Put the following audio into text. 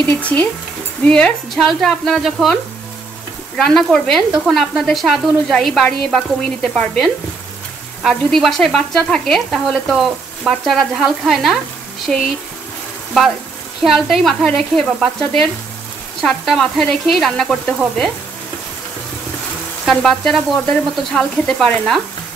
দিচ্ছি। ভিউয়ার্স, ঝালটা আপনারা যখন রান্না করবেন তখন আপনাদের স্বাদ অনুযায়ী বাড়িয়ে বা কমিয়ে নিতে পারবেন। আর যদি বাসায় বাচ্চা থাকে তাহলে তো বাচ্চারা ঝাল খায় না, সেই খেয়ালটাই মাথায় রেখে বা বাচ্চাদের স্বাদটা মাথায় রেখেই রান্না করতে হবে, কারণ বাচ্চারা বড়দের মতো ঝাল খেতে পারে না।